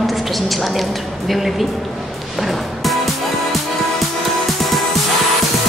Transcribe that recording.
Pra gente ir lá dentro ver o Levi. Bora lá.